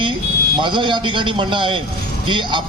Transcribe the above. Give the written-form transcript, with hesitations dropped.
माझं या ठिकाणी म्हणणं आहे की.